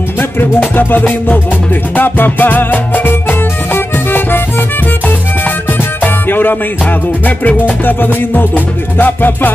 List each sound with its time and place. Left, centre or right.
0.6 s music: left